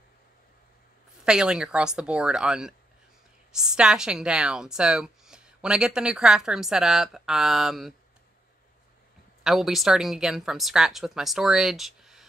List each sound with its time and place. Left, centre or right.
1.2 s a woman's voice: centre
9.4 s a woman's voice: centre